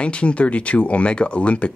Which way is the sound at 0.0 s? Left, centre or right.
Left.